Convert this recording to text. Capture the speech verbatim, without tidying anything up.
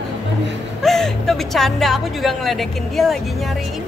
Itu bercanda, aku juga ngeledekin dia lagi nyari ini.